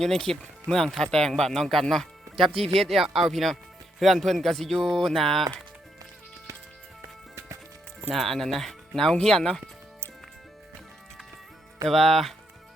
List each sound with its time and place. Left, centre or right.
0.0 s speech: centre
7.3 s music: right
8.1 s speech: centre
11.9 s speech: centre